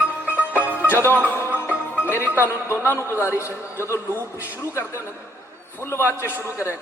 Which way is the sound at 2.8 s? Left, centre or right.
Left.